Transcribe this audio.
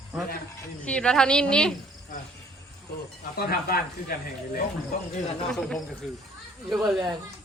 ขีดว่าเท่านี้นี่ เอาต้อนรับบ้านคือกันแห่งนี้แหละ ส่งผมก็คือ อยู่บ่แรง